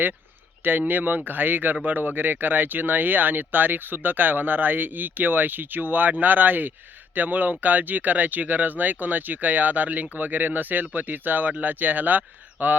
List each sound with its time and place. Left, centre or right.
0.6 s speech: right